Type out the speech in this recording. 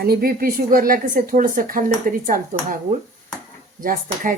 आणि बीपी शुगरला कसं थोडंसं खाल्लं तरी चालतो हा गूळ, जास्त खायचा.